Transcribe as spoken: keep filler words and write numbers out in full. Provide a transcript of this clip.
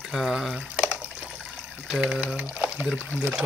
Ada bunder-bunder.